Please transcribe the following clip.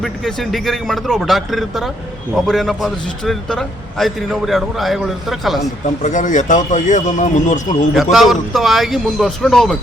ಬಿಟ್ಟು ಕೇಸಿನ ಡಿಗ್ರಿಗೆ ಮಾಡಿದ್ರೆ ಒಬ್ಬ ಡಾಕ್ಟರ್ ಇರ್ತಾರ, ಒಬ್ಬರು ಏನಪ್ಪ ಅಂದ್ರೆ ಸಿಸ್ಟರ್ ಇರ್ತಾರ, ಆಯ್ತು, ಇನ್ನೊಬ್ರು ಎರಡು ಮೂರು ಆಯಗಳು ಇರ್ತಾರ, ಖಲಾಸ್. ತಮ್ಮ ಪ್ರಕಾರ ಯಥಾವತ್ತವಾಗಿ ಅದನ್ನ ಮುಂದುವರ್ಸ್ಕೊಂಡು ಹೋಗ್ಬೇಕು ಅಂತ. ಯಥಾವೃತ್ತವಾಗಿ ಮುಂದುವರ್ಸ್ಕೊಂಡು ಹೋಗ್ಬೇಕು.